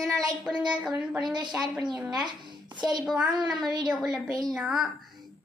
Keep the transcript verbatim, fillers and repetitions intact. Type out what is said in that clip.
Like பண்ணுங்கள், comment பண்ணுங்கள், share பண்ணிடுங்க. சரி, இப்போ வாங்க நம்ம வீடியோக்குள்ளே போயிடலாம்.